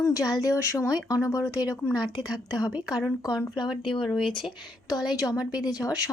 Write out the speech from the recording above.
জাল দেওয়ার সময় অনবরত এরকম নাড়তে থাকতে হবে, কারণ কর্নফ্লাওয়ার দেওয়া রয়েছে, তলায় জমাট বেঁধে যাওয়ার।